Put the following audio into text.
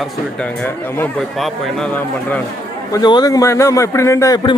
வர சொல்லிட்டாங்க. நம்மளும் போய் பார்ப்போம் என்ன தான் பண்ணுறாங்க. கொஞ்சம் ஒதுங்குமா, என்னம்மா இப்படி நின்றா எப்படி?